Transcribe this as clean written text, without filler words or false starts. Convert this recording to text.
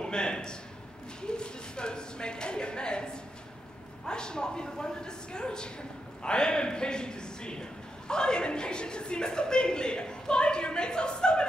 Amends. If he is disposed to make any amends, I shall not be the one to discourage him. I am impatient to see him. I am impatient to see Mr. Bingley. Why do you remain so stubborn?